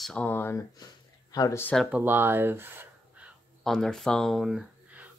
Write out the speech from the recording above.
On how to set up a live on their phone.